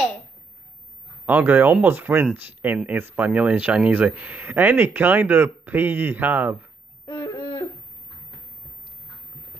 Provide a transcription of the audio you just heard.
Okay, almost French in Espanol and Chinese. Any kind of P you have. Mm-hmm.